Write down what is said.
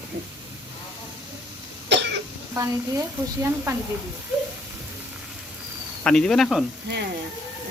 পানি দিয়ে কষিয়ে আমি পানি দিয়ে দিব। পানি দিবেন এখন? হ্যাঁ।